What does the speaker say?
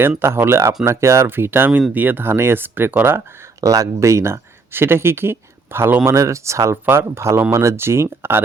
তাহলে আপনাকে আর ভিটামিন দিয়ে ধানে স্প্রে করা লাগবেই না। সেটা কি কি? ভালো মানের সালফার, ভালো মানের জিঙ্ক আর।